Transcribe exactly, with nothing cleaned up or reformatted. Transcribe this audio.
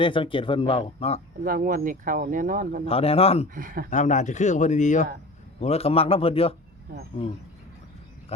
สังเกตเพิ่นเว้าเนาะ เพิ่นว่างวดนี้เข้าแน่นอนเพิ่นว่า เขาแน่นอนนะครับน่าจะคือเพิ่นดีๆอยู่ ค่ะ ผมเลยก็มักน้ำเพิ่นอยู่ ค่ะ อืม